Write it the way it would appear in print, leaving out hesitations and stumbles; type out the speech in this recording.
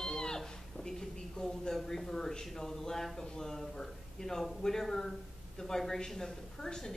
Or it could be go the reverse, you know, the lack of love, or, you know, whatever the vibration of the person.